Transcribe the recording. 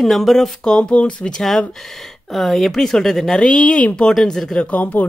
Number of compounds which have, எப்படி சொல்கிறது, நிறைய இம்பார்ட்டன்ஸ் இருக்கிற காம்பவுண்ட்.